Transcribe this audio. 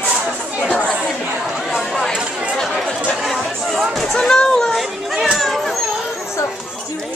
It's Enola.